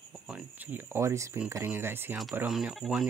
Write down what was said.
और चलिए और स्पिन करेंगे गाइस। यहाँ पर हमने 1।